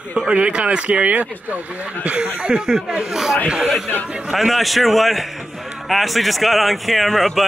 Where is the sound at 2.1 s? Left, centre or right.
Right; by 3.4 s centre.